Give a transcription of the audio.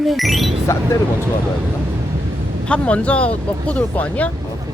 싼 데를 먼저 가봐야 되나? 밥 먼저 먹고 돌 거 아니야?